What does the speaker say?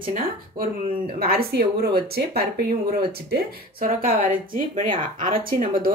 ஒரு அரிசியை ஊற வச்சு பருப்பையும் ஊற வச்சுட்டு சொரக்காய் அரைச்சி அரைச்சி நம்ம.